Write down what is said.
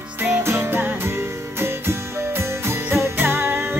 Stand by me. So darling.